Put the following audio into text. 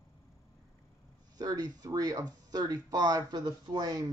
33 of 35 for the Flames,